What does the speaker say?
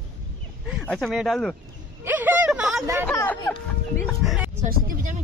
अच्छा मैं डाल दूं? सरस्वती पूजा में।